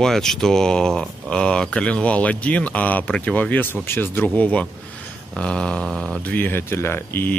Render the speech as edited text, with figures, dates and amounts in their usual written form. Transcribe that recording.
Бывает, что коленвал один, а противовес вообще с другого двигателя. И